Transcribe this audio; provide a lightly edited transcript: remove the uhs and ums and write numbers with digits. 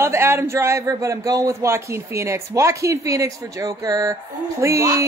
Love Adam Driver, but I'm going with Joaquin Phoenix. Joaquin Phoenix for Joker. Please.